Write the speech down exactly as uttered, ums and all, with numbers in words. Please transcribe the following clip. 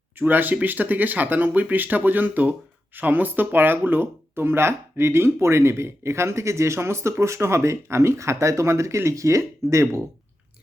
চুরাশি পৃষ্ঠা থেকে সাতানব্বই পৃষ্ঠা পর্যন্ত সমস্ত পড়াগুলো তোমরা রিডিং পড়ে নেবে। এখান থেকে যে সমস্ত প্রশ্ন হবে, আমি খাতায় তোমাদেরকে লিখিয়ে দেব।